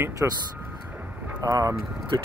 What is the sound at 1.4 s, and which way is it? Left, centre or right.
Speech, right.